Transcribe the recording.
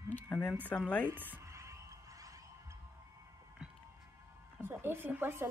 And then some lights. So if you press the